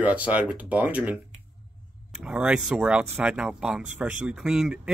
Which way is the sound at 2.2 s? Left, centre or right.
Centre.